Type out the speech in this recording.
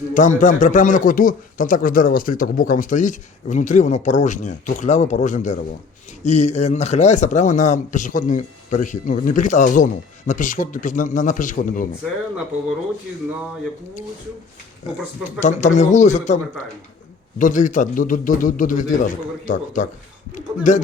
Там прямо на куту, там також дерево стоїть, так боком стоїть, внутрі воно порожнє, трухляве порожнє дерево. І нахиляється прямо на пішохідний перехід. Ну, не перехід, а зону. На пішохідну зону. Це на повороті на яку вулицю? Ну, проспект Там не вулиця, Перемоги, ми повертаємо. До дев'ятиэтажок. Так. Ну, Де,